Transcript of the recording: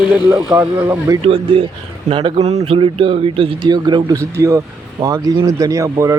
வீலரில் கார்லலாம் போய்ட்டு வந்து நடக்கணும்னு சொல்லிட்டு வீட்டை சுற்றியோ கிரௌண்டை சுற்றியோ வாக்கிங்குன்னு தனியாக போகிற.